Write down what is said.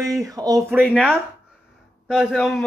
All free now.